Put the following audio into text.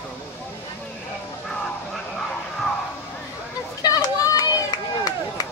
Let's go, White!